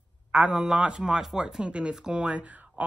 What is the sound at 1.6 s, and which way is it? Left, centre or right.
Speech, right.